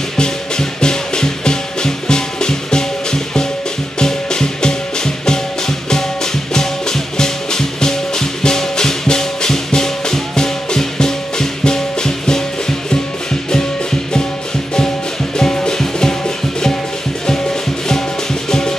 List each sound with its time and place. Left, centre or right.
0.2 s music: centre
15.3 s music: centre
18.5 s music: centre